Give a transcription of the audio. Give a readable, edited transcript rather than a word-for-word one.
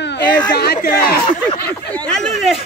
Eza te. Yalule.